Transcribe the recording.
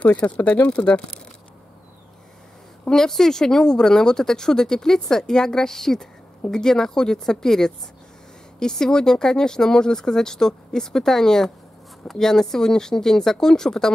Сейчас подойдем туда. У меня все еще не убрано вот это чудо-теплица и агрощит, где находится перец. И сегодня, конечно, можно сказать, что испытание я на сегодняшний день закончу, потому